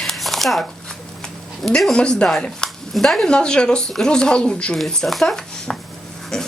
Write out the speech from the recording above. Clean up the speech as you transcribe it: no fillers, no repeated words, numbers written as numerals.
Так, дивимось далі. Далі в нас вже розгалуджується, так?